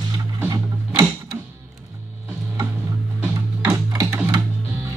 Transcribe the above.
(no speech)